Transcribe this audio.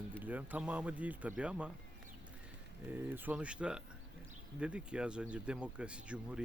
Diliyorum. Tamamı değil tabii ama sonuçta dedik ya az önce demokrasi, cumhuriyet.